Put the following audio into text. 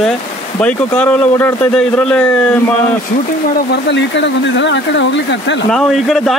Bike car ಎಲ್ಲ ಓಡಾಡ್ತಾ ಇದೆ. ಇದರಲ್ಲೇ ಶೂಟಿಂಗ್ ಮಾಡೋ ಬರದಲ್ಲಿ ಈ ಕಡೆ ಬಂದಿದ್ದಾರೆ, ಆ ಕಡೆ ಹೋಗ್ಲಿಕ್ಕೆ ಆಗ್ತಾ ಇಲ್ಲ. ನಾವು ಈ ಕಡೆ.